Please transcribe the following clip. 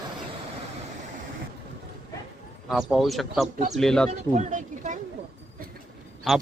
हा पाहू शकता फुटलेला तूल. हा.